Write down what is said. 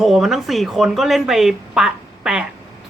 ผล่มาตั้ง 4 คนก็เล่นไปปะแปะ